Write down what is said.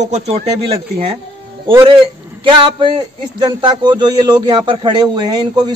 को चोटें भी लगती हैं। और क्या आप इस जनता को, जो ये लोग यहाँ पर खड़े हुए हैं, इनको भी।